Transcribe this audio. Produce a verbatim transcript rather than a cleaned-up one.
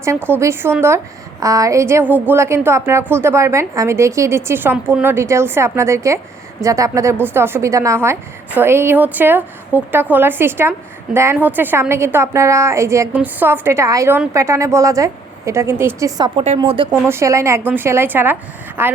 খুবই সুন্দর। আর এই যে হুকগুলো কিন্তু আপনারা খুলতে পারবেন, আমি দেখিয়ে দিচ্ছি সম্পূর্ণ ডিটেলসে আপনাদেরকে, যাতে আপনাদের বুঝতে অসুবিধা না হয়। সো এই হচ্ছে হুকটা খোলার সিস্টেম। দেন হচ্ছে সামনে কিন্তু আপনারা এই যে একদম সফট, এটা আয়রন প্যাটার্নে বলা যায়, এটা কিন্তু স্টিচ সাপোর্টের মধ্যে, কোনো সেলাই না, একদম সেলাই ছাড়া। আয়রন।